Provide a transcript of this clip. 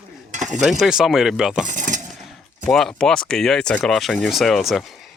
День той самий, ребята. Паски, яйця крашені, все оце.